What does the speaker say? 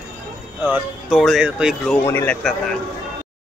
तोड़ देते तो ये ग्लो होने लगता था।